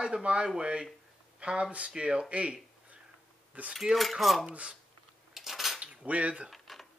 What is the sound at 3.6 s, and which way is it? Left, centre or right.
Speech, right.